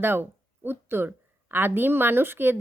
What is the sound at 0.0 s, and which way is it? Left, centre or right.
Speech, right.